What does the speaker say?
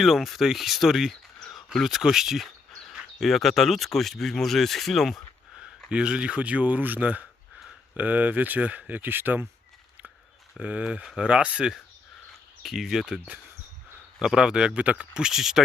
Chwilą w tej historii ludzkości. Jaka ta ludzkość być może jest chwilą, jeżeli chodzi o różne, wiecie, jakieś tam rasy. Kij wie, naprawdę, jakby tak puścić.